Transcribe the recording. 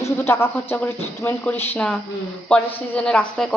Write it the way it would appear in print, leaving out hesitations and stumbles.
শুধু টাকা খরচা করে ট্রিটমেন্ট করিস না, পরের সিজনে রাস্তায়।